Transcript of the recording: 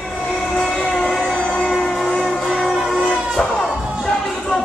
Come on, y'all niggas.